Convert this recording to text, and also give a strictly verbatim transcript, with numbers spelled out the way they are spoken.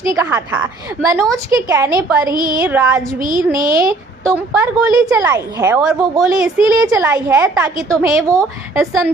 ने कहा था, मनोज के कहने पर ही राजवीर ने तुम पर गोली चलाई है और वो गोली इसीलिए चलाई है ताकि तुम्हें वो समझ।